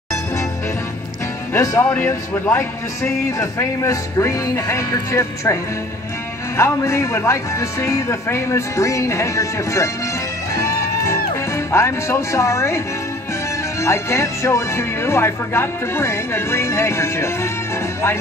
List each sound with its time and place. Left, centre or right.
1.5 s speech: left
3.3 s a man's voice: left
10.5 s music: left
13.7 s speech: left